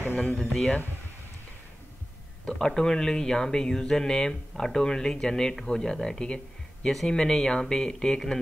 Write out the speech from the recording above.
नंद दिया तो ऑटोमेटिकली यहाँ पे user name automatically generate हो जाता है, ठीक है। जैसे ही मैंने यहाँ पे टेक।